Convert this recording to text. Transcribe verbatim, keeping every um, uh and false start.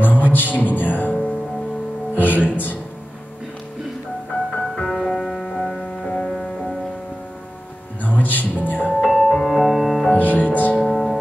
Научи меня жить. Научи меня жить.